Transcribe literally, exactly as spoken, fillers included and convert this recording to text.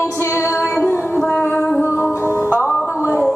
To remember who all the way.